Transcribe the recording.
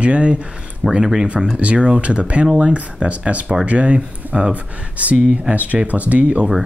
J. We're integrating from 0 to the panel length, that's S bar J of C Sj plus D over